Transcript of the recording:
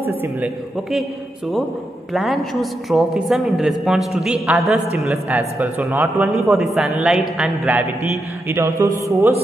Stimuli. Okay, so plant shows tropism in response to the other stimulus as well. So not only for the sunlight and gravity, it also shows